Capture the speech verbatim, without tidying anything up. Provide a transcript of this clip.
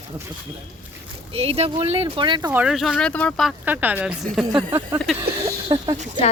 এইটা বললে এরপরে একটা হরর জনরায় তোমার পাক্কা কাজ আছে।